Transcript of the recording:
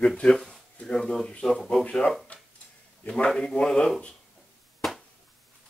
Good tip, if you're going to build yourself a bow shop, you might need one of those.